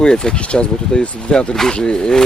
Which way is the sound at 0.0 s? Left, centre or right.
Left.